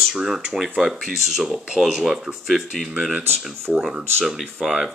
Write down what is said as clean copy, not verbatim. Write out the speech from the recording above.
325 pieces of a puzzle after 15 minutes and 475